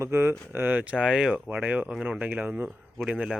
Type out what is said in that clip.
നമുക്ക് ചായയോ വടയോ അങ്ങനെ ഉണ്ടെങ്കിൽ അതൊന്ന് കൂടി ഒന്ന്.